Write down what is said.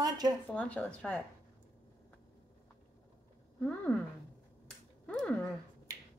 Cilantro, let's try it. Mmm. Mmm.